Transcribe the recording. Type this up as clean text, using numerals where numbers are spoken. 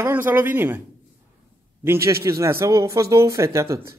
Nu s-a lovit nimeni. Din ce știți dumneavoastră, au fost două fete, atât.